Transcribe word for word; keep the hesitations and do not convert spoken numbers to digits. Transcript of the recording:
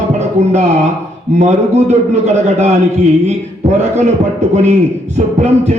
పడకుండా మరుగుదొడ్లు కడగటానికి పొరకలు పట్టుకొని శుభ్రం.